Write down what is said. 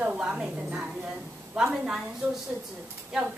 个完美的男人。完美男人就是指要。